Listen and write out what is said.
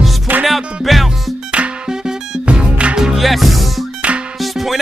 Just point out the bounce. Yes. Just point